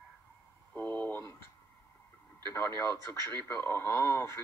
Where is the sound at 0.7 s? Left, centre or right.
Left.